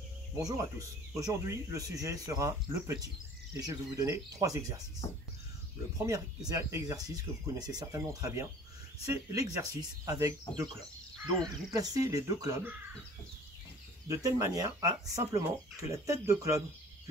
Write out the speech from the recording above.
Bonjour à tous. Aujourd'hui, le sujet sera le putting et je vais vous donner trois exercices. Le premier exercice que vous connaissez certainement très bien, c'est l'exercice avec deux clubs. Donc, vous placez les deux clubs de telle manière à simplement que la tête de club